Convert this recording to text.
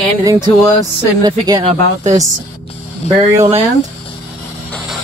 Anything to us significant about this burial land?